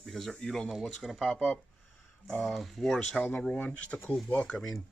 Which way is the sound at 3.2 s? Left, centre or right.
Left.